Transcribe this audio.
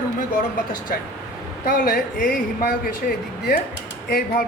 রুমে গরম বাতাস চাই, তাহলে এই হিমায়ক এসে এদিক দিয়ে এই ভাল্ব।